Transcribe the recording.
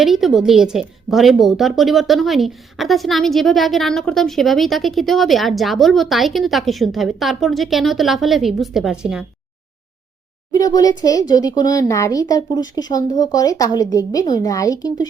তো বদলে গেছে, ঘরের বউ তো আর পরিবর্তন হয়নি। আর তাছাড়া আমি যেভাবে আগে রান্না করতাম সেভাবেই তাকে খেতে হবে, আর যা বলবো তাই কিন্তু তাকে শুনতে হবে। তারপর যে কেন এত লাফালাফি বুঝতে পারছি না। বলেছে, যদি কোনো নারী তার পুরুষকে সন্দেহ করে তাহলে দেখবেন ওই নারী কিন্তু